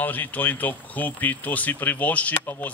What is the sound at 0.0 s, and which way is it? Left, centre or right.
Speech, left.